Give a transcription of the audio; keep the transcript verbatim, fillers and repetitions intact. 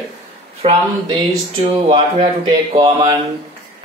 From these two, what we have to take common?